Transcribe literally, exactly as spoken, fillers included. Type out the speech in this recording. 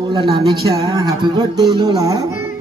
Lola namin siya. Happy birthday, Lola.